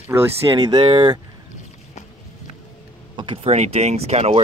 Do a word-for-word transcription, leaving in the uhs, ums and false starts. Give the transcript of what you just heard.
Really see any there. Looking for any dings, kind of where.